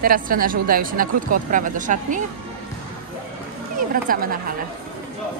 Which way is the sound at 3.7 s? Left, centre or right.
Right.